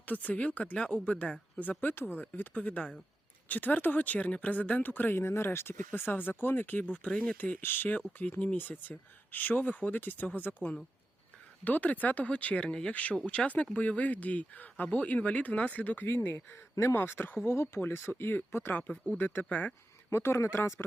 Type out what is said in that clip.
Автоцивілка для УБД. Запитували? Відповідаю. 4 червня президент України нарешті підписав закон, який був прийнятий ще у квітні місяці. Що виходить із цього закону? До 30 червня, якщо учасник бойових дій або інвалід внаслідок війни не мав страхового полісу і потрапив у ДТП, моторне транспортне